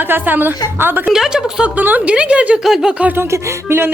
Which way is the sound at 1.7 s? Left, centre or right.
Right.